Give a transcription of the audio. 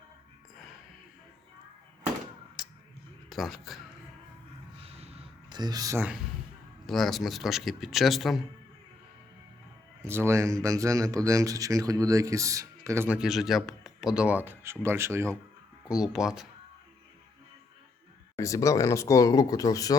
Так. Та й все. Зараз ми це трошки підчистимо. Залиємо бензин і подивимося, чи він хоч буде якісь признаки життя подавати, щоб далі його колупати. Зібрав я на скору руку то все.